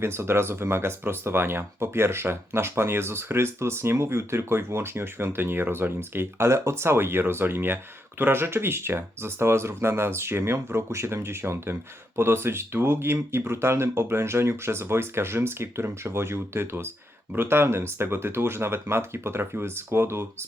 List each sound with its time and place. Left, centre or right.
0.0 s speech: right